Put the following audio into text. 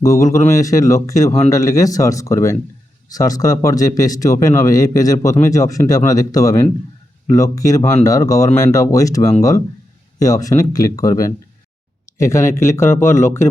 Google ক্রোমে এসে লক্ষ্মীর ভাণ্ডার লিখে সার্চ করবেন। সার্চ করার পর যে পেজটি ওপেন হবে, এই পেজের প্রথমে যে অপশনটি আপনারা দেখতে পাবেন, লক্ষ্মীর ভাণ্ডার, গভর্নমেন্ট অফ ওয়েস্ট বেঙ্গল, এই অপশনে ক্লিক করবেন। এখানে ক্লিক করার পর লক্ষ্মীর